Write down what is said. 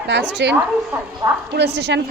Last train, পুরো station.